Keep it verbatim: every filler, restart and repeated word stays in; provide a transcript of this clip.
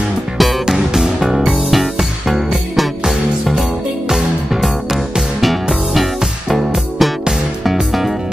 Baby, please forget me not.